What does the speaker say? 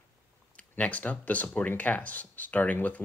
Next up, the supporting cast, starting with